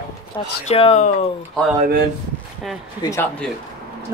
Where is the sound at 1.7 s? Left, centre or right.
Right.